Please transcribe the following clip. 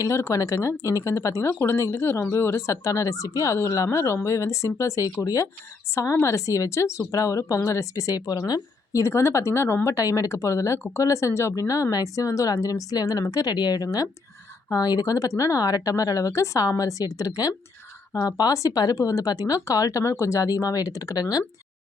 எல்லோருக்கும் வணக்கங்க. இன்றைக்கி வந்து பார்த்திங்கன்னா குழந்தைங்களுக்கு ரொம்பவே ஒரு சத்தான ரெசிபி, அதுவும் இல்லாமல் ரொம்பவே வந்து சிம்பிளாக செய்யக்கூடிய சாம அரிசியை வச்சு சூப்பராக ஒரு பொங்கல் ரெசிபி செய்ய போகிறோங்க. இதுக்கு வந்து பார்த்திங்கன்னா ரொம்ப டைம் எடுக்க போகிறதில்ல. குக்கரில் செஞ்சோம் அப்படின்னா மேக்ஸிமம் வந்து ஒரு 5 நிமிஷத்துலேயே வந்து நமக்கு ரெடி ஆகிடுங்க. இதுக்கு வந்து பார்த்திங்கன்னா நான் அரை டம்ளர் அளவுக்கு சாம அரிசி எடுத்திருக்கேன். பாசி பருப்பு வந்து பார்த்திங்கன்னா கால் டம்ளர் கொஞ்சம் அதிகமாகவே எடுத்துருக்குறேங்க.